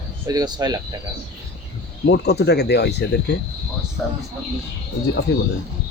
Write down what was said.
ওই জায়গায় 6 লাখ টাকা। মোট কত টাকা দেওয়া হয়েছে এদেরকে? জি, আপনি বলেন।